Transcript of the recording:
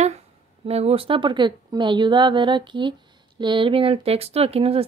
Me gusta porque me ayuda a ver aquí, leer bien el texto. Aquí nos